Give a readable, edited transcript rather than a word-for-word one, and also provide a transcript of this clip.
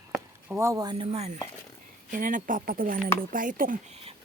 Kawawa naman. Yan ang nagpapagawa ng lupa. Itong